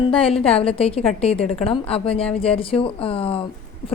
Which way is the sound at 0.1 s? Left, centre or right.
Left.